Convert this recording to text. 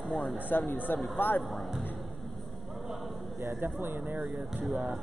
More in the 70 to 75 range. Yeah, definitely an area to